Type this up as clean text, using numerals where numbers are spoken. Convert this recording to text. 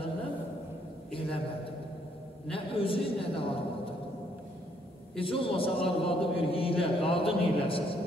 Eləmədi. Nə özü, nə də arvadı. Heç olmasa arvadı bir hilə, qadın hiləsi.